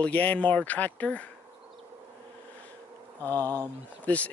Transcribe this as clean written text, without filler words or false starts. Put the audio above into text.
Yanmar tractor. This